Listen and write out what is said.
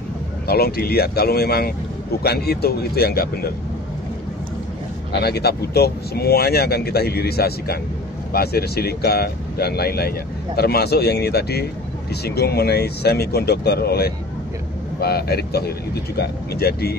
Tolong dilihat, kalau memang bukan itu, itu yang nggak benar. Karena kita butuh semuanya akan kita hilirisasikan, pasir silika dan lain-lainnya. Termasuk yang ini tadi disinggung mengenai semikonduktor oleh Pak Erick Thohir, itu juga menjadi